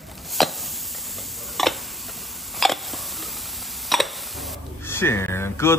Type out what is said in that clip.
杏仁疙